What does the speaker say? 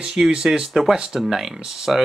This uses the Western names. So